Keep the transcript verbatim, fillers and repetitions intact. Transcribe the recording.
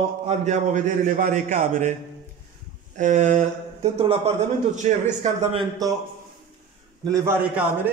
Andiamo a vedere le varie camere. Eh, dentro l'appartamento c'è il riscaldamento nelle varie camere.